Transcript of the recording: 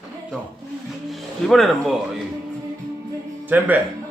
자, 이번에는 뭐 이 젬베.